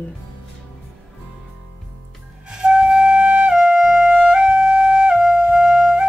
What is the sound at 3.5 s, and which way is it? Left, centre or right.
Music, centre.